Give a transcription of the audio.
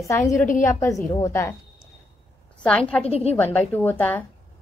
Sign 0 degree आपका 0 होता है, साइन 30 डिग्री 1/2 होता है।